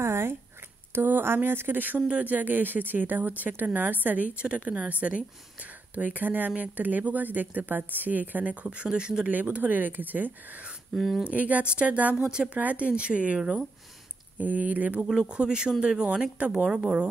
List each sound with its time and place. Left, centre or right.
0.0 s a sound: right
0.9 s speech: right; by 9.3 s centre
9.3 s speech: right
12.2 s speech: centre
12.5 s speech: right
14.4 s speech: right
15.2 s speech: centre